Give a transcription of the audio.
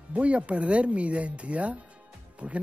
¿Voy a perder mi identidad? Porque